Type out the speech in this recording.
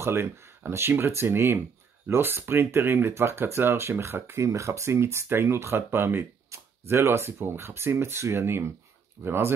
עליהם, אנשים רציניים, לא ספרינטרים לטווח קצר שמחכים, מחפשים הצטיינות חד פעמית. זה לא הסיפור, מחפשים מצוינים. ומה זה?